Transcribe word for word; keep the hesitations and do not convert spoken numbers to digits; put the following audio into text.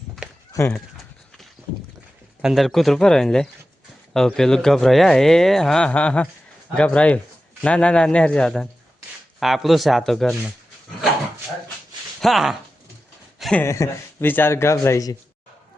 અંદર કૂતરું પર લે. હવે પેલું ગભરાયા. એ હા હા હા, ગભરાયું. ના ના ના, નહેર જતા. આપણું છે આ તો ઘરનું. હા, બિચાર ગભરાય છે.